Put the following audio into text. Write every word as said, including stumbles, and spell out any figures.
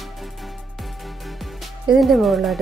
ഇതിന്റെ മുകളിലായിട്ട്.